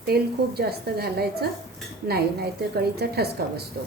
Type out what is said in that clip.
तेल खूप जास्त घालायचं नाही, नाहीतर कढीचा ठसका बसतो.